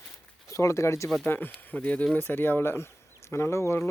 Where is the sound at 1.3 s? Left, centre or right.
Left.